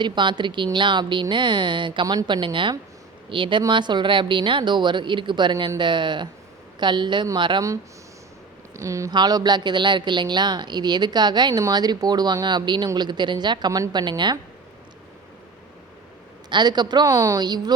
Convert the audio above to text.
பார்த்துருக்கீங்களா அப்படின்னு கமெண்ட் பண்ணுங்கள். எதம்மா சொல்கிறேன் அப்படின்னா, அதோ இருக்குது பாருங்கள், இந்த கல், மரம், ஹாலோ பிளாக் இதெல்லாம் இருக்குது இல்லைங்களா? இது எதுக்காக இந்த மாதிரி போடுவாங்க அப்படின்னு உங்களுக்கு தெரிஞ்சால் கமெண்ட் பண்ணுங்கள். அதுக்கப்புறம் இவ்வளோ.